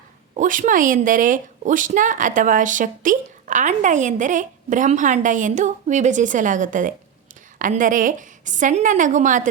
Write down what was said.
ಉಷ್ಮ ಎಂದರೆ ಉಷ್ಣ ಅಥವಾ ಶಕ್ತಿ, ಆಂಡ ಎಂದರೆ ಬ್ರಹ್ಮಾಂಡ ಎಂದು ವಿಭಜಿಸಲಾಗುತ್ತದೆ. ಅಂದರೆ ಸಣ್ಣ ನಗು ಮಾತ್ರ.